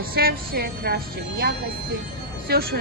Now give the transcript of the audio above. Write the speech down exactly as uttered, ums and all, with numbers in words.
Дешевше, кращої якості. Все, що